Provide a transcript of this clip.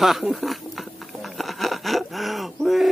Wih.